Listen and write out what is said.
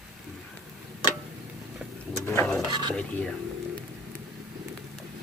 หมูลวกแบบได้ทีแล้ว